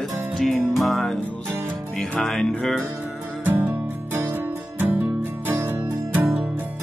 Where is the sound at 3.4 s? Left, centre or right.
Right.